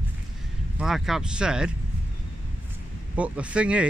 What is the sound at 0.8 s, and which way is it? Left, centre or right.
Speech, centre.